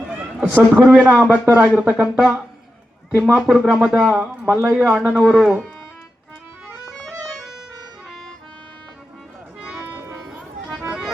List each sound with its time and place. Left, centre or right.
0.3 s a man's voice: centre
1.7 s a man's voice: centre
6.9 s music: centre
9.7 s music: right